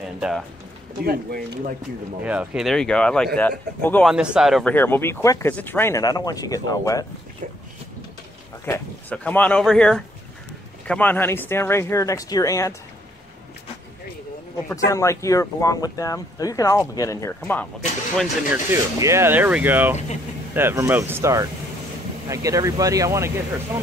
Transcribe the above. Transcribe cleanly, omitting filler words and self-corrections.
And You, Wayne, we like you the most. Yeah, okay, there you go. I like that. We'll go on this side over here. We'll be quick because it's raining. I don't want you getting all wet. Okay, so come on over here. Come on, honey. Stand right here next to your aunt. There you go. We'll pretend like you belong with them. Oh, you can all get in here. Come on. We'll get the twins in here, too. Yeah, there we go. That remote start. I get everybody. I want to get her. Some